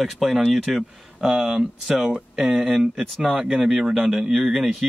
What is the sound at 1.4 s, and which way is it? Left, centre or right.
Speech, centre.